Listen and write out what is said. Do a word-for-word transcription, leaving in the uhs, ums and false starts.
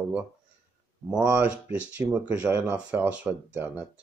Moi, j'estime que j'ai rien à faire sur Internet.